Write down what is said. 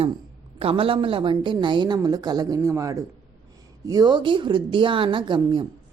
కమలముల వంటి నయనములు కలిగినవాడు. యోగి హృదయాన గమ్యం.